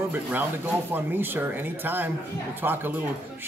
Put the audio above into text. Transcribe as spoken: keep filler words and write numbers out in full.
But round the golf on me, sir, anytime. We'll talk a little.